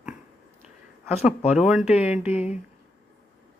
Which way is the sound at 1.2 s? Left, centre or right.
Centre.